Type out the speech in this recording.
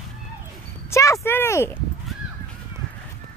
Chastity!